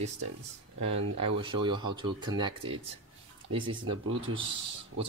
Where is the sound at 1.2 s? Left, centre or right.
Centre.